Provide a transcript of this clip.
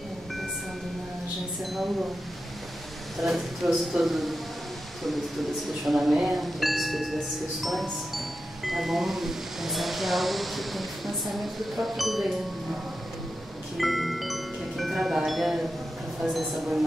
Pensando na agência Humble, ela trouxe todo esse questionamento a respeito dessas questões. É bom pensar que é algo que tem financiamento do próprio governo, né? Que é quem trabalha para fazer essa boa